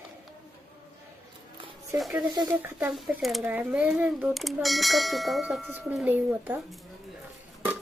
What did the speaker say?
Citric acid खत्म पे चल रहा है। मैंने 2-3 बार भी कर चुका हूँ, सक्सेसफुल नहीं हुआ था।